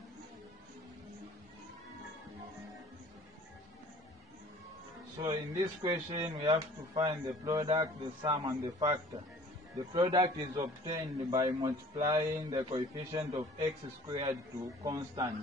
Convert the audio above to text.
So in this question we have to find the product, the sum and the factor. The product is obtained by multiplying the coefficient of x squared to constant.